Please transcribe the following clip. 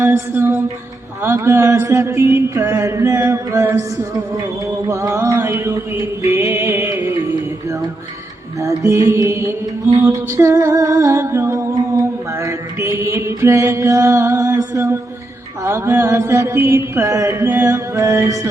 ஆகாசத்தின் பரவசம், வாயுவின் வேகம், நதியின் உற்சாகம், அக்னியின் பிரகாசம், ஆகாசத்தின் பரவசம்.